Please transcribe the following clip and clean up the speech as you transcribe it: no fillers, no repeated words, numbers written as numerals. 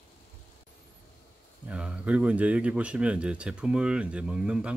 그리고 이제 여기 보시면 이제 제품을 이제 먹는